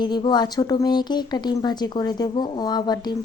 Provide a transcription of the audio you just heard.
দিব। আর ছোটো মেয়েকে একটা ডিম ভাজি করে দেব, ও আবার ডিম।